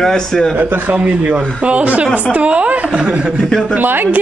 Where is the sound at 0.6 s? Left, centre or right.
Right.